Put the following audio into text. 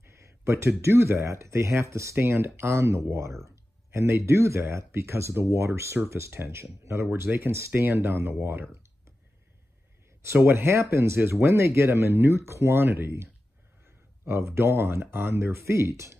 But to do that, they have to stand on the water. And they do that because of the water surface tension. In other words, they can stand on the water. So what happens is when they get a minute quantity of DON on their feet,